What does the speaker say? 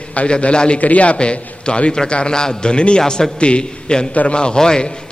આવી રીતે દલાલી કરી આપે. તો આવી પ્રકારના ધનની આસક્તિ એ અંતરમાં હોય.